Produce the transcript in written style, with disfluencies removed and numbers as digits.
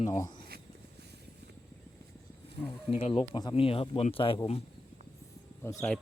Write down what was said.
หน่อ นี่ก็ลกนะครับนี่ครับบอนไซผม บอนไซ